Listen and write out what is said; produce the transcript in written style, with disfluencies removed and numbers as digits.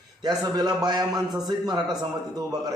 त्या सभेला बाया माणसासहित मराठा समाज तिथं उभा करायचा.